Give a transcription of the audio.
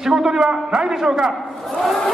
仕事ではないでしょうか。